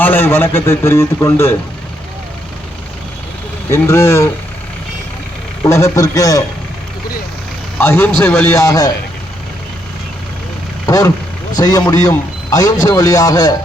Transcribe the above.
காலை வணக்கத்தை தெரிவித்துக் கொண்டு, இன்று உலகத்திற்கு அகிம்சை வழியாக போர் செய்ய முடியும், அகிம்சை வழியாக.